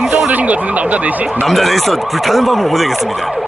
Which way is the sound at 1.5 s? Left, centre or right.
Centre.